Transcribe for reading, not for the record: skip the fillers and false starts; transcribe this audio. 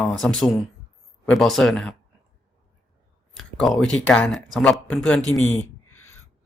Samsung Web Browser นะครับ ก็วิธีการเนี่ยสำหรับเพื่อนๆที่มี